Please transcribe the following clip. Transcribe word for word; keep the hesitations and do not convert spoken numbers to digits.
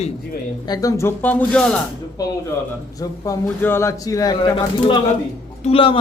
জি ভাই। একদম ঝোপ্পা মুজওয়ালা। জুপ্পা মুজওয়ালা। ঝোপ্পা মুজওয়ালা চিলা একটা মাদি। তুলা মাদি। তুলা।